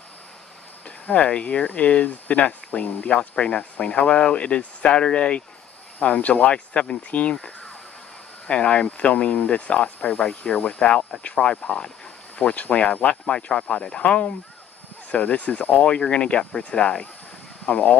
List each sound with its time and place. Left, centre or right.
0.8 s speech: left
5.9 s speech: left